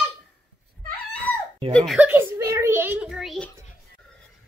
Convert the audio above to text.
The cook is very angry.